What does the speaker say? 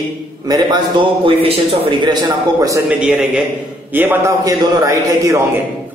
मेरे पास दो coefficients of regression आपको क्वेश्चन में दिए रहेंगे, ये बताओ कि ये दोनों राइट है कि रॉन्ग है।